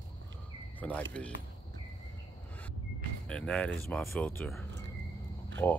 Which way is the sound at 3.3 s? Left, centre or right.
Centre.